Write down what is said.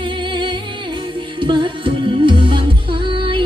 เบิดบุญบังไฟ